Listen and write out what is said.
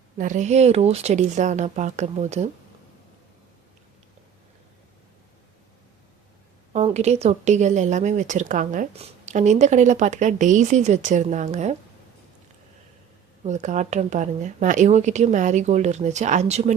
நிறைய ரோஸ் செடிஸ் தான் ஆனால் பார்க்கும்போது. அவங்ககிட்டயே தொட்டிகள் எல்லாமே வச்சுருக்காங்க. அண்ட் இந்த கடையில் பார்த்தீங்கன்னா டெய்ஸிஸ் வச்சுருந்தாங்க. உங்களுக்கு காட்டுறேன் பாருங்கள். இவங்ககிட்டயும் மேரிகோல்டு இருந்துச்சு. 5 மணி.